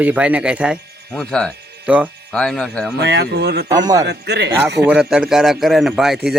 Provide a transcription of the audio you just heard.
પછી ભાઈને કઈ થાય? શું થાય? તો? કાંઈ ન થાય, અમર થઈ જાય. અમર. આખું વરસ તડકારા કરે ને ભાઈ થઈ જાય.